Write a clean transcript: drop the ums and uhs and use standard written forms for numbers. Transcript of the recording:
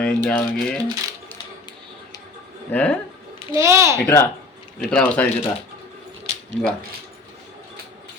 అయింది ఆమెకి? ఏ? లే. ఇట్రా ఇట్రా, ఒకసారి ఇట్రా ఇంకా.